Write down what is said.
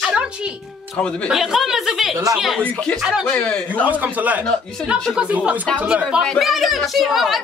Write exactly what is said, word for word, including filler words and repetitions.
I don't cheat. Karma's a bitch. Yeah, karma's a bitch. Yeah. You kiss. I don't wait, wait. You always come to light. No, you said you cheat. You always come to light. Me, I don't cheat. I